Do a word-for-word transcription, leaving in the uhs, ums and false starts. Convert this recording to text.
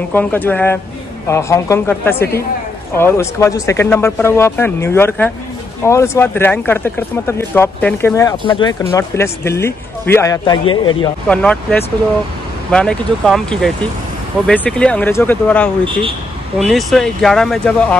Hong Kong का जो है हांगकांग करता है सिटी, और उसके बाद जो सेकंड नंबर पर है वो अपना न्यूयॉर्क है। और उसके बाद रैंक करते करते मतलब ये टॉप टेन के में अपना जो है कन्नॉट प्लेस दिल्ली भी आ जाता है ये एरिया। कन्नॉट प्लेस को जो बनाने की जो काम की गई थी वो बेसिकली अंग्रेज़ों के द्वारा हुई थी। उन्नीस सौ ग्यारह में जब।